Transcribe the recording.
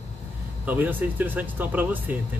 Talvez não seja interessante então para você, entendeu?